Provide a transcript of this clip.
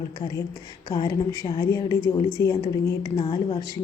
അവൾക്കറിയാം. കാരണം ഷാരി അവിടെ ജോലി ചെയ്യാൻ തുടങ്ങിയിട്ട് 4 വർഷം.